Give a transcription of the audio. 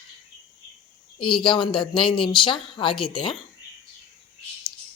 ಈಗ ಒಂದು 15 ನಿಮಿಷ ಆಗಿದೆ.